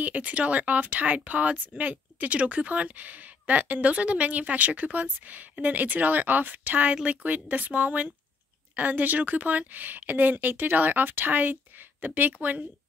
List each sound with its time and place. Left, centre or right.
0.0 s a woman's voice: right